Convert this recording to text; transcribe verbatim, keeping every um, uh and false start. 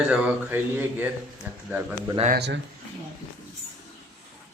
હવે ખાઈ લઈએ ઘેર. આ તો દાળ ભાત બનાવ્યા છે.